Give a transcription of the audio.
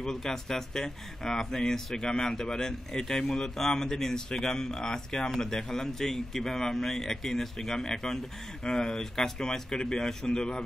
পিপলকে আস্তে আস্তে আপনার ইনস্টাগ্রামে আনতে পারেন। এটাই মূলত আমাদের ইনস্টাগ্রাম আজকে আমরা দেখালাম যে কীভাবে আমরা একটি Instagram account customise করে সুন্দরভাবে।